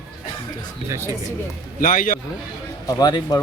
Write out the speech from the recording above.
લાવી જાઓ. અમારી.